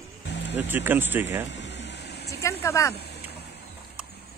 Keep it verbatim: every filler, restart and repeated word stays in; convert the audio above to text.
ये chicken stick है, chicken कबाब।